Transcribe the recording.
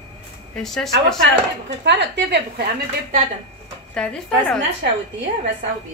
Eşeş. Ew Ferhat بخوي، Ferhat tê vê بخوي، em ê vê بدن. Tedî Ferhat. بس نشوتیه بس أو.